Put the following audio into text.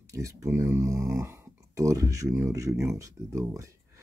Îi spunem Thor Junior Junior de două ori.